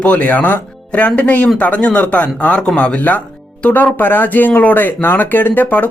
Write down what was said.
പോലെയാണ്. രണ്ടിനെയും തടഞ്ഞു നിർത്താൻ ആർക്കുമാവില്ല. തുടർ പരാജയങ്ങളോടെ നാണക്കേടിന്റെ.